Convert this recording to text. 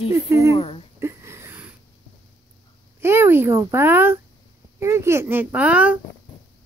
Four. There we go, Ball. You're getting it, Ball.